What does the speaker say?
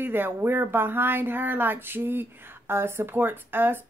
That we're behind her like she supports us.